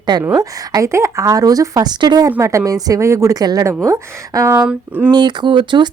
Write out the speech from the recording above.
పెట్టాను. అయితే ఆ రోజు ఫస్ట్ డే అనమాట మేము శివయ్య గుడికి వెళ్ళడము. మీకు చూస్తే.